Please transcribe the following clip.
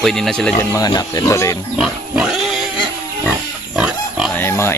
Pwede na sila dyan mga anak. Ito rin. Ay, mga